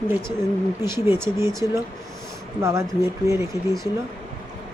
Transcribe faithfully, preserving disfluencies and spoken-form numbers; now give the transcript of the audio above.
বেছে পিসি বেছে দিয়েছিল, বাবা ধুয়ে টুয়ে রেখে দিয়েছিল।